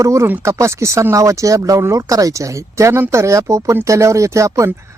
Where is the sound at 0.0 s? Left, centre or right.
Right.